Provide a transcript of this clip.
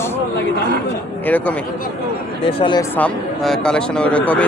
এরকমই দেশালের সাম কালেকশন ওইরকমই।